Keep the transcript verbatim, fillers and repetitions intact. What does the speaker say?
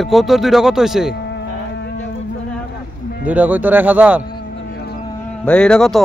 কৌতর দুইটা কত হয়েছে? দুইটা কই তোর এক হাজার। ভাই এটা কত?